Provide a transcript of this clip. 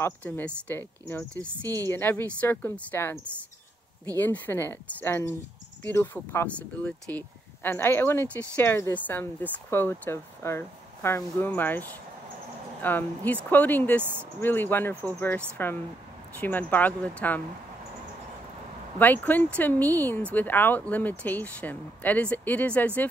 Optimistic, you know, to see in every circumstance the infinite and beautiful possibility. And I wanted to share this quote of our Param Guru Maharaj. He's quoting this really wonderful verse from Srimad Bhagavatam. Vaikuntha means without limitation. That is, it is as if